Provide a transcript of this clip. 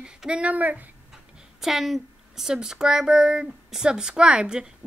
The number 10 subscribed.